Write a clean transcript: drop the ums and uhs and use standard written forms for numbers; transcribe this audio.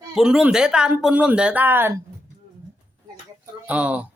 Punnom daytan, punnom daytan. Oh.